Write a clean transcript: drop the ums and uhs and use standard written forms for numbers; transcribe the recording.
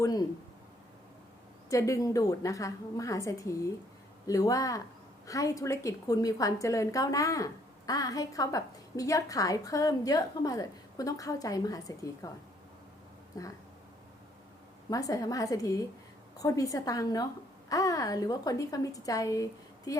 คุณ จะดึงดูดนะคะ มหาเศรษฐี หรือว่าให้ธุรกิจคุณมีความเจริญก้าวหน้าให้เขาแบบมียอดขายเพิ่มเยอะเข้ามาเลยคุณต้องเข้าใจมหาเศรษฐีก่อน นะคะ มหาเศรษฐีคนมีสตังค์เนาะ หรือว่าคนที่เขามีจิตใจที่